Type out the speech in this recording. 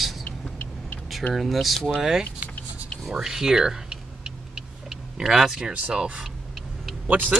Turn this way. We're here. You're asking yourself, what's this?